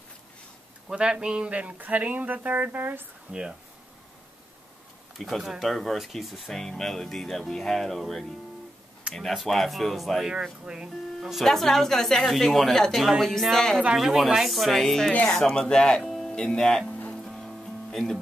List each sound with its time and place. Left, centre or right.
0.8 s speech: centre; by 3.1 s right
3.3 s speech: centre
5.4 s speech: centre
10.2 s speech: centre
11.1 s speech: centre
17.2 s music: centre